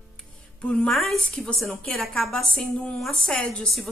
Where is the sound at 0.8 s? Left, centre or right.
Centre.